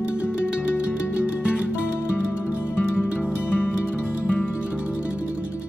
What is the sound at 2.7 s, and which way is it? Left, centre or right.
Music, left.